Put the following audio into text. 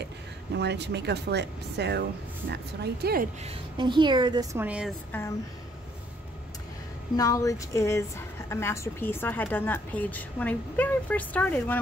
I wanted to make a flip, so that's what I did. And here, this one is Knowledge is a Masterpiece. So I had done that page when I very first started, one of